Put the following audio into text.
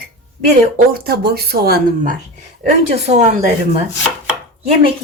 Biri orta boy soğanım var. Önce soğanlarımı yemek